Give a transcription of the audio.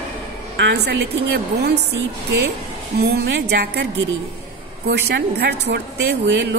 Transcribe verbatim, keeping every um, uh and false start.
Answer लिखेंगे, बूंद सीप के मुंह में जाकर गिरी। क्वेश्चन, घर छोड़ते हुए लोग।